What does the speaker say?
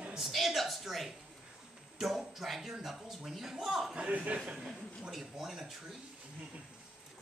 Stand up straight. Don't drag your knuckles when you walk. What are you, born in a tree?